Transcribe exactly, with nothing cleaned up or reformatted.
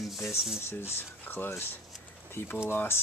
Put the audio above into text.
Businesses closed. People lost.